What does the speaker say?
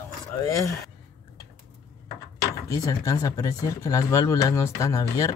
Vamos a ver. Aquí se alcanza a apreciar que las válvulas no están abiertas.